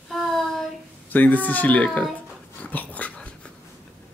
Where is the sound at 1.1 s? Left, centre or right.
Left.